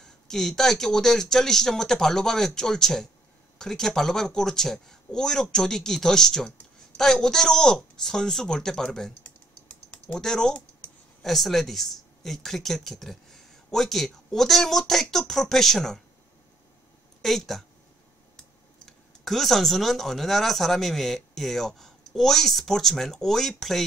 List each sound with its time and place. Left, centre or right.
0.0 s speech: centre
9.2 s typing: left
10.1 s speech: centre
17.2 s speech: centre
18.9 s speech: centre